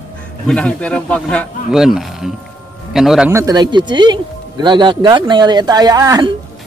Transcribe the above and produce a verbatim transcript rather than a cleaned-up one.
Beunang teh rempagna. Beunang. Kan orangna teu daek cicing. Gelagak-gak ningali eta ayaan.